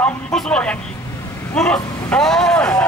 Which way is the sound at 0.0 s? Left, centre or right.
Centre.